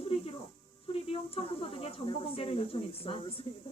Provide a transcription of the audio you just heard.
수리 기록, 수리비용 청구서 등의 정보 공개를 요청했지만.